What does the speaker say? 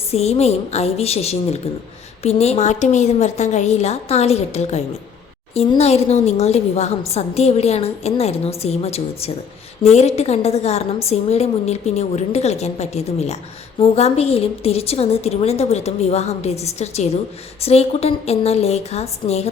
സീമയും IV ശശിയും നിൽക്കുന്നു. പിന്നെ മാറ്റമേതും വരുത്താൻ കഴിയില്ല, താലികെട്ടൽ കഴിഞ്ഞു. ഇന്നായിരുന്നു നിങ്ങളുടെ വിവാഹം, സദ്യ എവിടെയാണ് എന്നായിരുന്നു സീമ ചോദിച്ചത്. നേരിട്ട് കണ്ടത് കാരണം സീമയുടെ മുന്നിൽ പിന്നെ ഉരുണ്ട് കളിക്കാൻ പറ്റിയതുമില്ല. മൂകാംബികയിലും തിരിച്ചു വന്ന് തിരുവനന്തപുരത്തും വിവാഹം രജിസ്റ്റർ ചെയ്തു. ശ്രീകുട്ടൻ എന്ന ലേഖ സ്നേഹ.